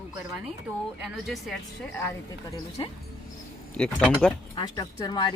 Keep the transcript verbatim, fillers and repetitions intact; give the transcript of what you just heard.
કરવાની. તો એનો જે સેટ છે આ રીતે કરેલું છે. એક કામ કર. આ સ્ટ્રક્ચરમાં.